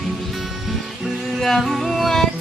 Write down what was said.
เบื่อหัว